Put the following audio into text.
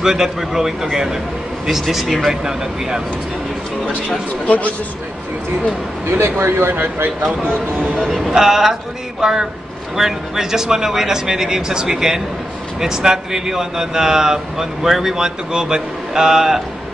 Good that we're growing together. This team right now that we have. Coach, do you like where you are right now to Actually, we just want to win as many games as we can. It's not really on where we want to go, but.